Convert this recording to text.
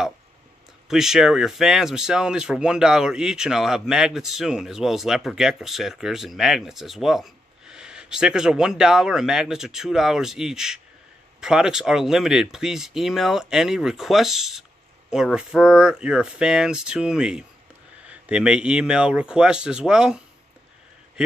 Please share with your fans. I'm selling these for $1 each, and I'll have magnets soon, as well as leopard gecko stickers and magnets as well. Stickers are $1 and magnets are $2 each. Products are limited. Please email any requests or refer your fans to me. They may email requests as well.